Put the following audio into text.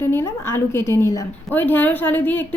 নিলাম, আলু কেটে নিলাম। ওই ঢ্যাঁড়স আলু দিয়ে একটু।